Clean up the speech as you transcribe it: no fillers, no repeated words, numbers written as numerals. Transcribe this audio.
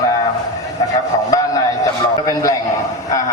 นานะครับของบ้านนายจำลองก็เป็นแหล่งอาหาร